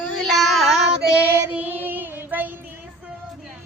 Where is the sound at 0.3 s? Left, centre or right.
Centre.